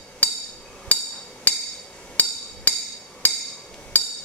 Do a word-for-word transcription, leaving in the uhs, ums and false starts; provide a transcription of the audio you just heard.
(no speech)